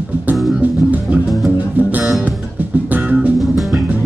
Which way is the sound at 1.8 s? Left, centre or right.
Right.